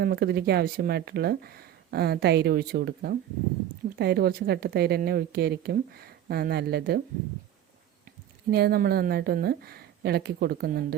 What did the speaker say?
നമുക്കിതിലേക്ക് ആവശ്യമായിട്ടുള്ള തൈര് ഒഴിച്ചു കൊടുക്കാം. തൈര് കുറച്ച് കട്ട തൈര് തന്നെ ഒഴിക്കുകയായിരിക്കും നല്ലത്. ഇനി അത് നമ്മൾ നന്നായിട്ടൊന്ന് ഇളക്കി കൊടുക്കുന്നുണ്ട്.